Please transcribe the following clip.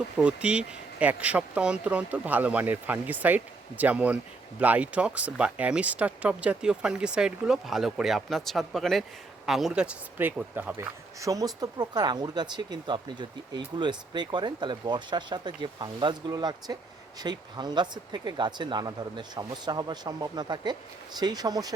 প্রতি এক সপ্তাহ অন্তর অন্তর ভালো মানের ফাঙ্গিসাইড যেমন ব্লাইটক্স বা অ্যামিস্টার টপ জাতীয় ফাঙ্গিসাইডগুলো ভালো করে আপনার ছাদ বাগানের আঙুর গাছে স্প্রে করতে হবে। সমস্ত প্রকার আঙুর গাছে কিন্তু আপনি যদি এইগুলো স্প্রে করেন তাহলে বর্ষার সাথে যে ফাঙ্গাসগুলো লাগছে সেই ফাঙ্গাসের থেকে গাছে নানা ধরনের সমস্যা হবার সম্ভাবনা থাকে। সেই সমস্যা।